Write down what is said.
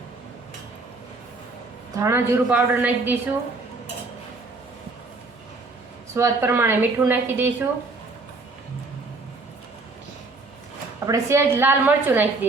ધાણા જીરું પાવડર નાખી દઈશું. સ્વાદ પ્રમાણે મીઠું નાખી દઈશું. આપણે સહેજ લાલ મરચું નાખી.